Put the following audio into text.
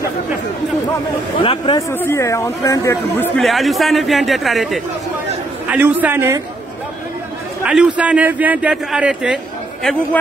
La presse aussi est en train d'être bousculée. Aliou Sané vient d'être arrêté. Aliou Sané vient d'être arrêté. Et vous voyez.